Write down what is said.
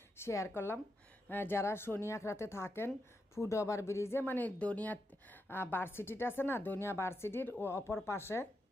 Share করলাম। যারা শনি আখড়াতে থাকেন, ফুট ওভার ব্রিজে, মানে দনিয়া ভার্সিটিটা আছে না, দনিয়া ভার্সিটির ও অপর পাশে।